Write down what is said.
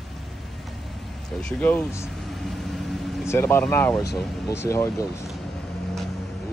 There she goes. It said about an hour, so we'll see how it goes.